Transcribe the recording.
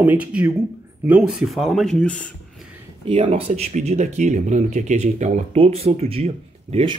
Realmente digo, não se fala mais nisso. E a nossa despedida aqui, lembrando que aqui a gente tem aula todo santo dia. Deixa